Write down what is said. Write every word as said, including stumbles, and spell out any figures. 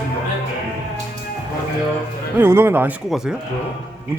형님 운동회 안 씻고 가세요?